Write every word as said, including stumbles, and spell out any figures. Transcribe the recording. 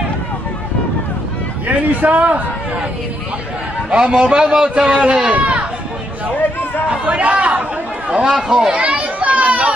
Bien, Isa. Vamos, vamos, chavales. Abajo.